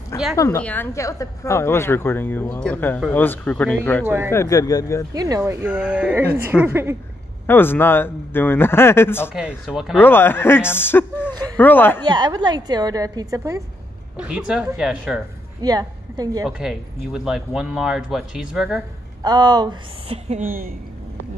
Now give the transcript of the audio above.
Yeah, Leon, get with the program. Oh, I was recording you well. Okay, I was recording you correctly. Good. You know what you were doing. I was not doing that. Okay, so what can I help you with, Relax. Relax. Yeah, I would like to order a pizza, please. A pizza? Yeah, sure. Yeah, thank you. Okay, you would like one large, what, cheeseburger? Oh,